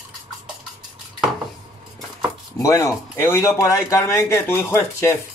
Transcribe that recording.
Bueno, he oído por ahí, Carmen, que tu hijo es chef.